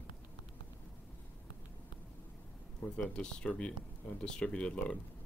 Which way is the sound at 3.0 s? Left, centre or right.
Centre.